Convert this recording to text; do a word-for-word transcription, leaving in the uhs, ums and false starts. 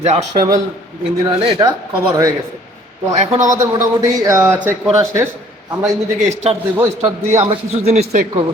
যে আটশো M L engine অয়েলে এটা কভার হয়ে গেছে। তো এখন আমাদের মোটামুটি চেক করা শেষ। আমরা ইঞ্জিনটাকে স্টার্ট দেবো। স্টার্ট দিয়ে আমরা কিছু জিনিস চেক করবো।